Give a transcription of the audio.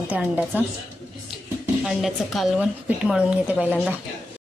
ते अंड्याचं कालवण पीठ मळून घेते पहिल्यांदा.